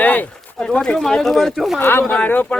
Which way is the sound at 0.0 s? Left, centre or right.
Centre.